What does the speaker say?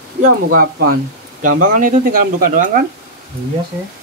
Ya mau kapan? Gampang kan itu, tinggal buka doang kan? Iya sih.